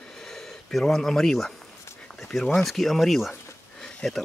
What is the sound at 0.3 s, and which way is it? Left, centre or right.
Speech, centre.